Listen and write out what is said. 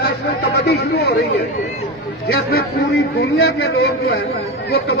National kabaddi शुरू हो रही है, जिसमें पूरी दुनिया के लोग जो हैं वो।